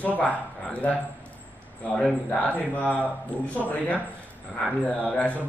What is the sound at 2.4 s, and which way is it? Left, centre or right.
A man's voice, left.